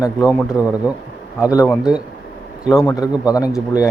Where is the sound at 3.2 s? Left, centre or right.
Centre.